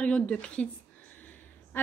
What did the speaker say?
Période de crise.